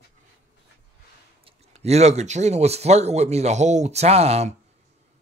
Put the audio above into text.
You know, Katrina was flirting with me the whole time.